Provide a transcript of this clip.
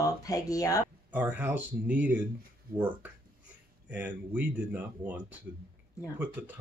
Peggy up. Our house needed work, and we did not want to put the